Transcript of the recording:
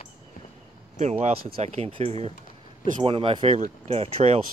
Been a while since I came through here. This is one of my favorite trails.